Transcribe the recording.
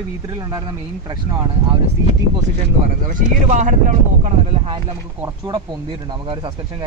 V3 ഉണ്ടായിരുന്ന main പ്രശ്നമാണ് ആ ഒരു സീറ്റിംഗ് പൊസിഷൻ എന്ന് പറയുന്നത്. പക്ഷേ ഈ ഒരു വാഹനത്തിൽ നമ്മൾ നോക്കുകയാണെന്നുണ്ടെങ്കിൽ ഹാൻഡിൽ നമുക്ക് കുറച്ചുകൂടെ പൊന്തിയിട്ടുണ്ട്. നമുക്ക് ആ ഒരു സസ്പെൻഷൻ.